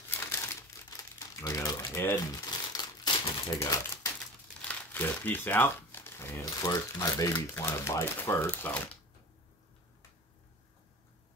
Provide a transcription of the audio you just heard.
I go ahead and get a piece out. And of course, my babies want to bite first, so.